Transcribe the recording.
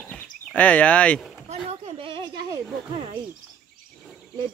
Ay, ay, ay. Cuando que ve ella se bocan ahí.